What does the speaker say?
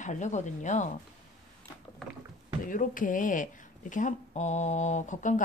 다르거든요. 이렇게 겉감과.